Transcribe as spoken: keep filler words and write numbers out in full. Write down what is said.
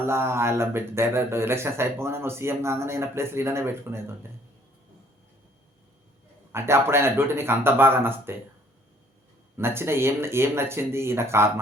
ఆయన పెట్టి direct elections అయిపోగానే నువ్వు సీఎం కాగానే ఈయన ప్లేస్ ఈయననే పెట్టుకునేది ఉండే. అంటే అప్పుడు ఆయన డ్యూటీ నీకు అంత బాగా నచ్చితే, నచ్చిన ఏం ఏం నచ్చింది ఈయన కారణం?